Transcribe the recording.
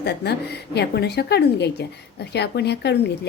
असतात ना, हे आपण अशा काढून घ्यायच्या. अशा आपण ह्या काढून घेतल्या.